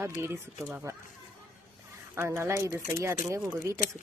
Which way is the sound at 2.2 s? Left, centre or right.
Right.